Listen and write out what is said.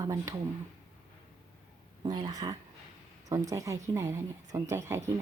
บรรทม ไงล่ะคะ สนใจใครที่ไหนล่ะเนี่ย สนใจใครที่ไหน